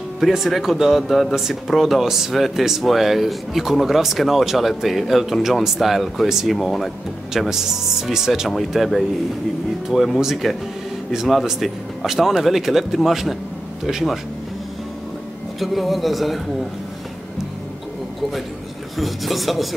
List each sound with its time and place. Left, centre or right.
0.2 s speech: centre
10.2 s speech: centre
15.6 s speech: centre
18.9 s speech: centre